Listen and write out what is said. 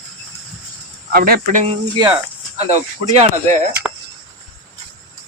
அப்படியே பிடுங்கிய அந்த குடியானது.